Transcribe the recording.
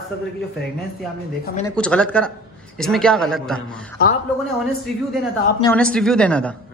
सब्र की जो फ्रेगनेंस थी आपने देखा, मैंने कुछ गलत करा इसमें? क्या गलत था? आप लोगों ने ऑनेस्ट रिव्यू देना था, आपने ऑनेस्ट रिव्यू देना था।